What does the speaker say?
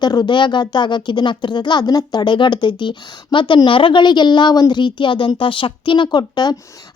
ಹೃದಯಾಘಾತ ಆಗಕ್ಕೆ ಇದನ್ನ ಆಗ್ತಿರ್ತೈತಲ್ಲ, ಅದನ್ನು ತಡೆಗಟ್ತೈತಿ. ಮತ್ತು ನರಗಳಿಗೆಲ್ಲ ಒಂದು ರೀತಿಯಾದಂಥ ಶಕ್ತಿನ ಕೊಟ್ಟು.